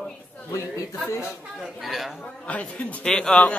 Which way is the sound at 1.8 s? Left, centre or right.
Centre.